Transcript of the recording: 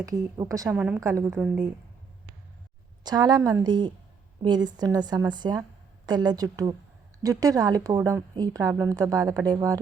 ఉపశమనం కలుగుతుంది. చాలామంది వేధిస్తున్న సమస్య తెల్ల జుట్టు, జుట్టు రాలిపోవడం. ఈ ప్రాబ్లంతో బాధపడేవారు.